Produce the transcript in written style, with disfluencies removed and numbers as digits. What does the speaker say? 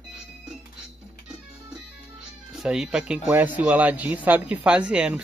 Isso aí, pra quem conhece o Aladdin, sabe que fase é. Não.